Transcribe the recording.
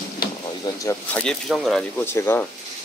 이건 제가 가게에 필요한 건 아니고 제가.